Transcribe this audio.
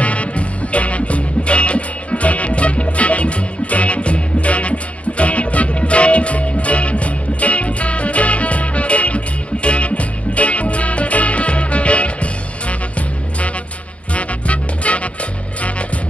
(no speech)